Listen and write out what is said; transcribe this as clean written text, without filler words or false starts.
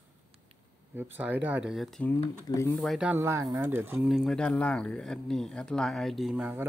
เว็บไซต์ได้เดี๋ยวจะทิ้งลิงก์ไว้ด้านล่างนะ เดี๋ยวทิ้งลิงก์ไว้ด้านล่างหรือ add นี่ add ไลน์ ID มาก็